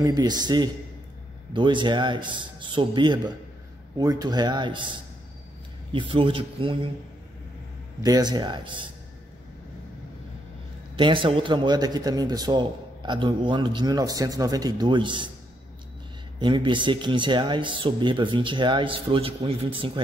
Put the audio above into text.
MBC R$ 2, Soberba R$ 8 e Flor de Cunho R$ 10. Tem essa outra moeda aqui também, pessoal, a do ano de 1992. MBC R$ 15, Soberba R$ 20, Flor de Cunho R$ 25.